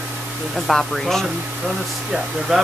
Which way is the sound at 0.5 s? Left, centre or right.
Centre.